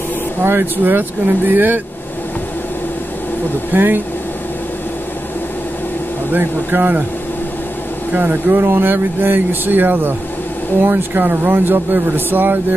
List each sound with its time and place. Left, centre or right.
0.4 s speech: right
3.7 s speech: right
6.3 s speech: right
8.1 s speech: right